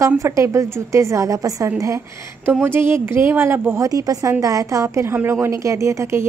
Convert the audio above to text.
Comfortable जूते ज़्यादा पसंद हैं। तो मुझे ये ग्रे वाला बहुत ही पसंद आया था। फिर हम लोगों ने कह दिया था कि ये।